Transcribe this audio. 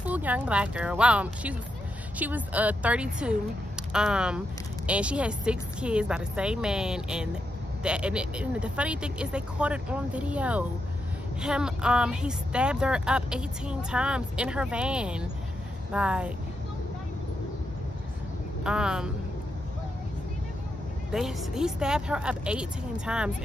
Young black girl. Wow, she was 32, and she had 6 kids by the same man. And the funny thing is they caught it on video. Him, he stabbed her up 18 times in her van. Like, he stabbed her up 18 times.